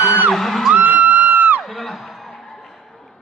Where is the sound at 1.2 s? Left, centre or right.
Right.